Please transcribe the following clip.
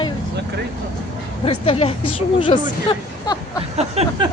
Закрито. Представляєш, ужас.